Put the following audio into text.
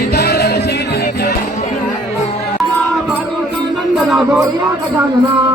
Nandana Morya Gajanana.